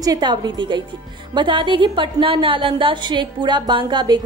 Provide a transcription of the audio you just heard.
चेतावनी दी गई थी। बता दें कि पटना, नालंदा, शेखपुरा, बांका, बेगूसराय।